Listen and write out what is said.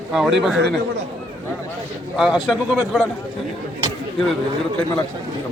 ಹಾಂ, ಹೊಡಿ ಬಸ್ ಹೊಡಿನೆ. ಅರ್ಶಿನ ಕುಂಕುಮ ಎತ್ಕೊಡೋಣ. ಇರು ಇರು ಇರು, ಕೈ ಮೇಲೆ ಹಾಕ್ಸ.